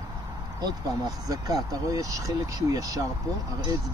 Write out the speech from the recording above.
עוד פעם, ההחזקה, אתה רואה יש חלק שהוא ישר פה, האצבע.